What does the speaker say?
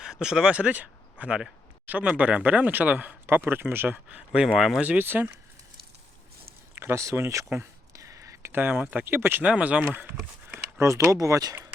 Ну що, давай садить? Погнали. Що ми беремо? Беремо спочатку папороть, ми вже виймаємо звідси. Красунечку. Кидаємо так. І починаємо з вами роздовбувати.